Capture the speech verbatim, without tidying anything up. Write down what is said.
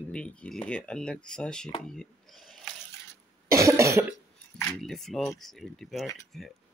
के लिए अलग साशे दी है। ये लेफ्लॉक्स एंटीबायोटिक है।